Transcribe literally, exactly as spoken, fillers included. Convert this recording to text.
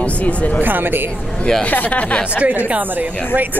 Season. Comedy. Yeah, yeah. Straight to comedy. Yeah. Right.